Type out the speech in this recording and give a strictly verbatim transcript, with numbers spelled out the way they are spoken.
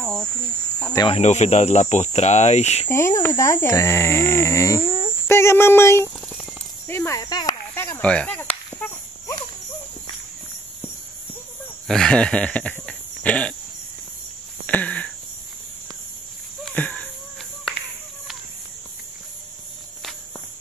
Ótimo. Tá Tem umas novidades lá por trás. Tem novidade? É? Tem. Uhum. Pega, mamãe. Vem, Maia, pega, Maia, pega, Maia. Olha. Pega, pega, pega.